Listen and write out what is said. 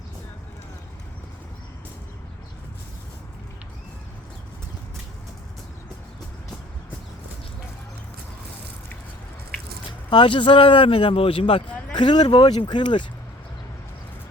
Ağaca zarar vermeden babacığım bak. Kırılır babacığım, kırılır.